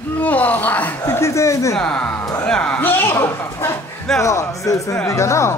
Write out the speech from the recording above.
O que que tem aí? Não, não. Não, você não liga não?